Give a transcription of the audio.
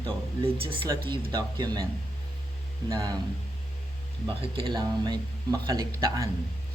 Legislative document na bakit kailangan may makaligtaan.